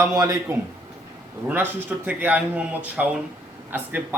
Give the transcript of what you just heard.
আসসালামু আলাইকুম। রুনা স্টোর থেকে আমি মোহাম্মদ শাওন। আজকে।